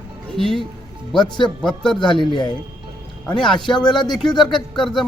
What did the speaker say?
ही बदसे बदतर झालेली आहे आणि अशा वेळेला देखील जर का कर्ज.